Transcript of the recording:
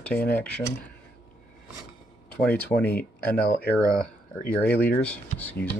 In action. 2020 NL era or ERA leaders, excuse me.